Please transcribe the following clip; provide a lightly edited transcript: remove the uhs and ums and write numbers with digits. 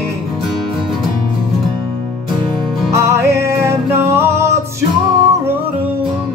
I am not sure.